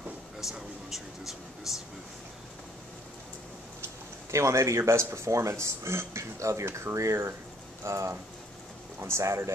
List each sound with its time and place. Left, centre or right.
0.4 s a sound: centre
4.3 s speech: right
9.0 s speech: right